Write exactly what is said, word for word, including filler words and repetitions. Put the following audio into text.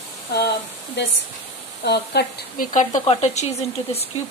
Uh, this uh, cut we cut the cottage cheese into this cube.